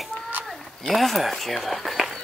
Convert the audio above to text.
Jövök, jövök.